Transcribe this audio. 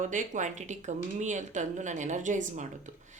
Quantity ಕಮ್ಮಿಯಲ್ಲಿ ತಂದು ನಾನು ಎನರ್ಜೈಸ್ ಮಾಡೋದು.